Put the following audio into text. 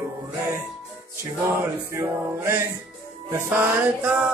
Ci vuole il fiore per fare.